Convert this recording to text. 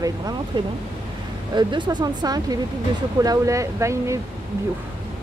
Va être vraiment très bon. 2,65 les pépites de chocolat au lait Vainé bio.